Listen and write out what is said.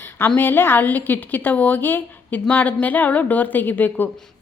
ಆಮೇಲೆ ಅಲ್ಲಿ ಕಿಟ್ಕಿತ ಹೋಗಿ ಇದು ಮಾಡಿದ್ಮೇಲೆ ಅವಳು ಡೋರ್ ತೆಗಿಬೇಕು.